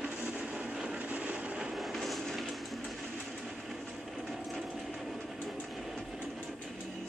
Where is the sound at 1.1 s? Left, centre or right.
Right.